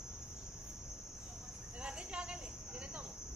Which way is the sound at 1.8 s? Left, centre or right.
Right.